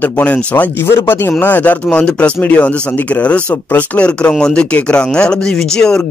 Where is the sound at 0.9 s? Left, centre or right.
Left.